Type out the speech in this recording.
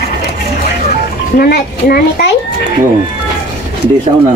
Nanay, nanay tay? Oo. Hindi sa una.